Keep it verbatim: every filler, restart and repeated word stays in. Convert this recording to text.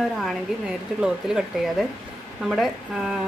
ആണെങ്കിൽ നേരിട്ട് ക്ലോത്തിൽ കട്ട് ചെയ്യാതെ നമ്മുടെ.